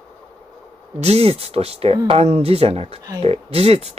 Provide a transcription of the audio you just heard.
事実として、暗示じゃなくて、事実。